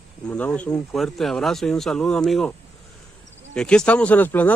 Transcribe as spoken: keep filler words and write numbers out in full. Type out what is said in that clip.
Le mandamos un fuerte abrazo y un saludo, amigo. Y aquí estamos en la explanada.